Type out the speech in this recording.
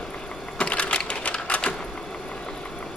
(no speech)